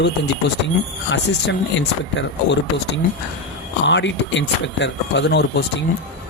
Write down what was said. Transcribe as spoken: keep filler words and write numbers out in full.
அறுபத்தஞ்சு posting, assistant inspector ஒரு posting, audit inspector பதினோரு போஸ்டிங்.